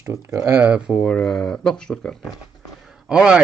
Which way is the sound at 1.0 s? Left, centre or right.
Centre.